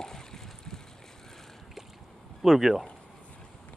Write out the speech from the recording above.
Bluegill.